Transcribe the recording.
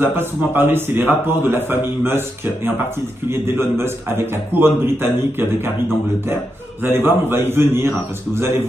A pas souvent parlé, c'est les rapports de la famille Musk, et en particulier d'Elon Musk avec la couronne britannique, avec Harry d'Angleterre. Vous allez voir, on va y venir, hein, parce que vous allez